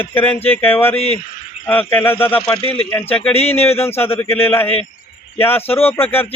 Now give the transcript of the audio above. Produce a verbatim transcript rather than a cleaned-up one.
शेतकऱ्यांचे कैवारी अ, कैलासदादा पाटील यांच्याकडेही निवेदन सादर केलेलं आहे. या सर्व प्रकारची.